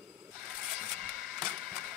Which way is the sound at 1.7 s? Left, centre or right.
Right.